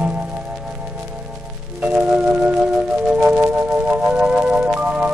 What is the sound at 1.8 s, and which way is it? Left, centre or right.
Music, right.